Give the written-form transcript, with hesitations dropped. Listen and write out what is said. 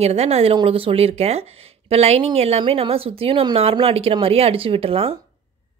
நான் இதில் உங்களுக்கு சொல்லியிருக்கேன். இப்போ லைனிங் எல்லாமே நம்ம சுற்றியும் நம்ம நார்மலாக அடிக்கிற மாதிரியே அடித்து விட்டுடலாம்.